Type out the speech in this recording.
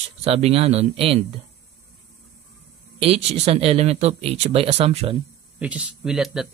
Sabi nga nun, and H is an element of H by assumption, which is we let that